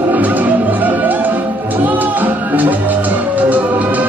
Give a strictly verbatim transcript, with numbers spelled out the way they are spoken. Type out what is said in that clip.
(no speech)